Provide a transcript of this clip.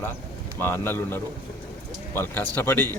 మా అన్నలు ఉన్నారు. వాళ్ళు కష్టపడి.